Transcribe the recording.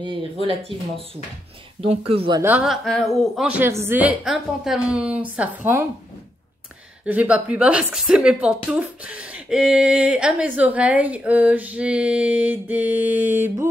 Mets relativement souvent. Donc voilà, un haut en jersey, un pantalon safran. Je vais pas plus bas parce que c'est mes pantoufles. Et à mes oreilles, j'ai des